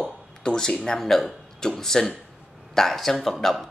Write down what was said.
Tu sĩ nam nữ, chúng sinh tại sân vận động.